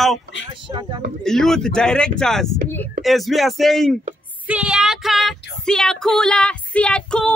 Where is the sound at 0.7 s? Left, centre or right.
Centre.